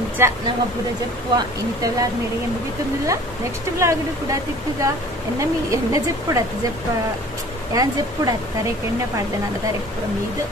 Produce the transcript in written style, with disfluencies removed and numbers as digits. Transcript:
ನಮ್ಮ ಪೂರ ಜಪ್ಪುವ ಇನ್ನಿತ ವ್ಲಾಗ್ ಮೇರೆಗೆ ಮುಗಿತೊಂದಿಲ್ಲ. ನೆಕ್ಸ್ಟ್ ವ್ಲಾಗ್ ಕೂಡ ತಿಕ್ಕುಗ. ಎನ್ನ ಜಪ್ಪುಡತ್ ಜಪ್ಪ ಯಾನ್ ಜಪ್ಪುಡತ್ ತರೆಕ್ ಎಣ್ಣೆ ಪಾಡ್ದೆ ನಾನು ತರೆಕ್ ಪೂರ ಮೀದು.